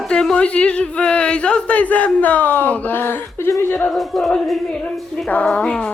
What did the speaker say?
Ty musisz wyjść, zostań ze mną. Mogę. Będziemy się razem kurować, będziemy mieli silikon.